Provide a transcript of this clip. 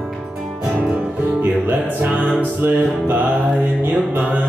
You let time slip by in your mind.